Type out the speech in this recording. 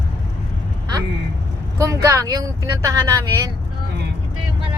Ha? Kumgang, yung pinuntahan namin. Ito yung